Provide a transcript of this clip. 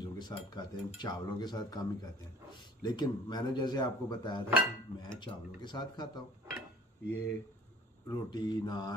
के साथ खाते हैं, चावलों के साथ कम ही खाते हैं। लेकिन मैंने जैसे आपको बताया था कि मैं चावलों के साथ खाता हूँ, ये रोटी, नान।